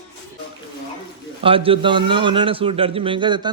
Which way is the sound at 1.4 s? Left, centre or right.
Centre.